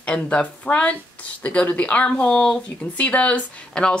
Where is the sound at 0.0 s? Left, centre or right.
Left.